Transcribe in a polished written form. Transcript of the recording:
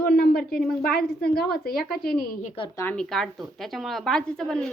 दोन नंबरचे मग बाजरीचं आणि गव्हाचं एकाच याने हे करतो आम्ही, काढतो. त्याच्यामुळं बाजरीचं पण.